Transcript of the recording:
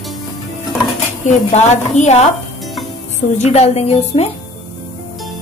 के बाद ही आप सूजी डाल देंगे उसमें।